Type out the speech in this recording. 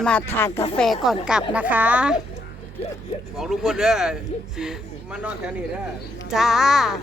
มาทานกาแฟก่อนกลับนะคะ บอกลุงพลเด้อสิมานอนแถวนี้เด้อ จ้า